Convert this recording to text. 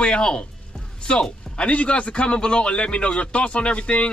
Way home. So I need you guys to comment below and let me know your thoughts on everything.